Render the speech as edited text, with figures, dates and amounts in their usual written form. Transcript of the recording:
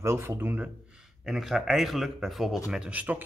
Wel voldoende. En ik ga eigenlijk bijvoorbeeld met een stokje.